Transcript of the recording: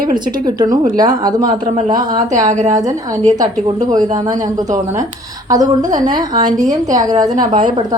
വിളിച്ചിട്ട് കിട്ടണമില്ല. അതുമാത്രമല്ല, ആ ത്യാഗരാജൻ ആൻറ്റിയെ തട്ടിക്കൊണ്ട് പോയതാണെന്നാണ് ഞങ്ങൾക്ക് തോന്നണത്. അതുകൊണ്ട് തന്നെ ആൻറ്റിയും ത്യാഗരാജൻ അപായപ്പെടുത്താൻ.